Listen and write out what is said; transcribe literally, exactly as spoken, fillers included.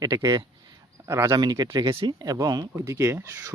এটাকে রাজা মিনিকেট রেখেছি এবং ওইদিকে।